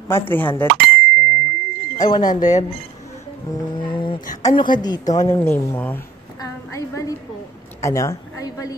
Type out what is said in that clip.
Mga 300 up, ganun. Ay, 100? Ano ka dito? Anong name mo? Ivali po. Ano? Ivali.